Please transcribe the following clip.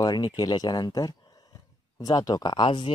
फवारणी केल्याच्या नंतर जातो का? आज.